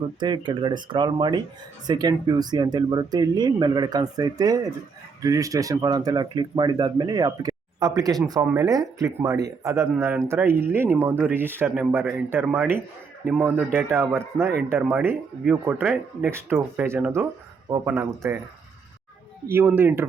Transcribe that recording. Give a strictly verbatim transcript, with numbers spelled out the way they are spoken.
ಬರುತ್ತೆ. ಕೆಳಗಡೆ ಸ್ಕ್ರಾಲ್ ಮಾಡಿ, second P U C ಅಂತೇಳಿ ಬರುತ್ತೆ. ಇಲ್ಲಿ ಮೇಲ್ಗಡೆ ಕಾಣಿಸ್ತೈತೆ ರಿಜಿಸ್ಟ್ರೇಷನ್ ಫಾರ್ಮ್ ಅಂತೆಲ್ಲ. ಕ್ಲಿಕ್ ಮಾಡಿದಾದಮೇಲೆ ಅಪ್ಲಿಕೇ ಅಪ್ಲಿಕೇಶನ್ ಫಾರ್ಮ್ ಮೇಲೆ ಕ್ಲಿಕ್ ಮಾಡಿ. ಅದಾದ ನಂತರ ಇಲ್ಲಿ ನಿಮ್ಮ ಒಂದು register number enter ಮಾಡಿ, ನಿಮ್ಮ ಒಂದು ಡೇಟ್ ಆಫ್ ಬರ್ತ್ನ ಎಂಟರ್ ಮಾಡಿ, ವ್ಯೂ ಕೊಟ್ಟರೆ ನೆಕ್ಸ್ಟು ಪೇಜ್ ಅನ್ನೋದು ಓಪನ್ ಆಗುತ್ತೆ. ಈ ಒಂದು ಇಂಟರ್.